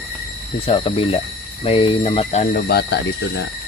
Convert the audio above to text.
Dun sa kabila, may namataan daw bata dito na.